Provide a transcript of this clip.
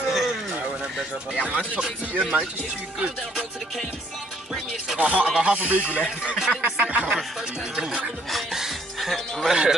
Yeah, man, stop eating, man. It's just too good. I got half a bagel left. Man.